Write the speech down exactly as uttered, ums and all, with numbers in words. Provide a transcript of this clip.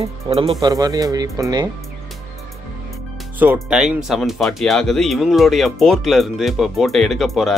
உடம்பு பரவாயில்லையா விழி பொண்ணே? So time seven forty ஆகுது. இவங்களுடைய போர்ட்ல இருந்து இப்போ போட்டை எடுக்க போகிறாரு.